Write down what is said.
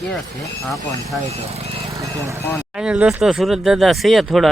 કે છે હાંકવાનું થાય તો ફોન. ફાઇનલ દોસ્તો, સુરત દાદા છે થોડા.